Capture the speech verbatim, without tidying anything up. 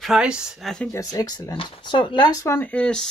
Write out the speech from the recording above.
Price, I think that's excellent. So last one is.